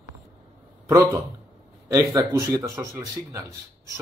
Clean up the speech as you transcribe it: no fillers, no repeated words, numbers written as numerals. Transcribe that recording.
Πρώτον, έχετε ακούσει για τα social signals;